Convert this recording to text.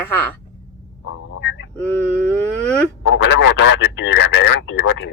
ค่ะ อ๋อ ผมก็เลยบ่รู้จักว่าสิตีแบบใด มันตีบ่ถื